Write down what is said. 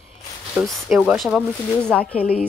Eu gostava muito de usar aqueles.